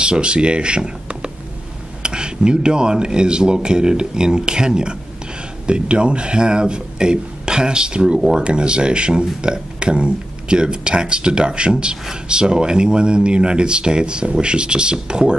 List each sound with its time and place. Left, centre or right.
0.0 s speech: right